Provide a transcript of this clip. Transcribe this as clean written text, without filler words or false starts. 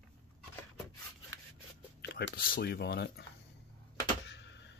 I like the sleeve on it.